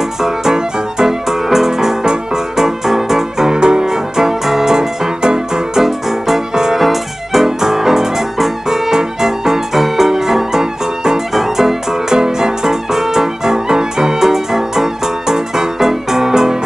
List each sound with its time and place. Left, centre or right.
0.2 s music: centre
3.5 s music: right
6.8 s music: centre
7.4 s music: centre